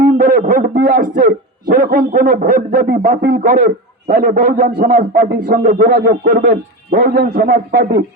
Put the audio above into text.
ধরে ভোট দিয়ে আসছে, সেরকম কোন ভোট যদি বাতিল করে তাহলে বহুজন সমাজ পার্টির সঙ্গে যোগাযোগ করবেন। বহুজন সমাজ পার্টি।